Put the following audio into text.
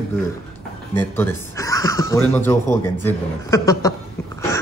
部ネットです。俺の情報源全部ネット。